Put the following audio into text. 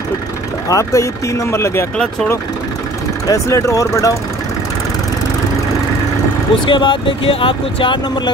तो आपका ये 3 नंबर लग गया, क्लच छोड़ो, एक्सीलेटर और बढ़ाओ। उसके बाद देखिए आपको 4 नंबर।